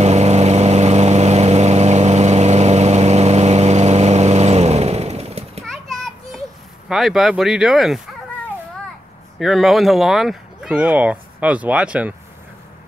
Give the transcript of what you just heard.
Hi, Daddy. Hi, bud. What are you doing? You're mowing the lawn? Yeah. Cool. I was watching.